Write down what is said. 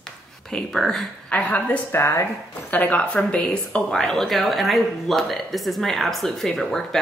Paper. I have this bag that I got from Béis a while ago and I love it. This is my absolute favorite work bag.